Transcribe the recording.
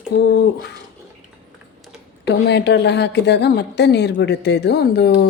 Tomato ಎಲ್ಲ ಹಾಕಿದಾಗ ಮತ್ತೆ ನೀರು ಬಿಡುತ್ತೆ ಇದು. ಒಂದು.